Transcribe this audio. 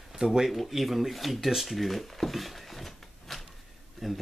The weight will evenly be distributed. And